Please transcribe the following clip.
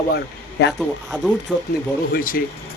আবার এত আদর যত্নে বড় হয়েছে।